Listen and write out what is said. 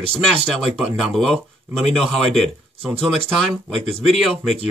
Smash that like button down below and let me know how I did. So until next time, like this video, make your